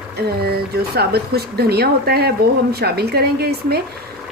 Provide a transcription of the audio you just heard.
जो साबुत खुश्क धनिया होता है वो हम शामिल करेंगे इसमें।